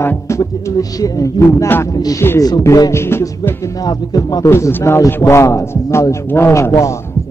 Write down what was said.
With the illest shit and you knocking the shit. So bitch. Niggas recognize because my thoughts is knowledge wise, knowledge wise.